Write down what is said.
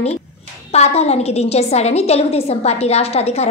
పాతాళానికి దించేశాడని తెలుగుదేశం పార్టీ రాష్ట్ర అధికార